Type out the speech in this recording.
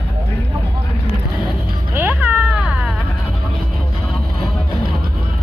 นี่ค่ะ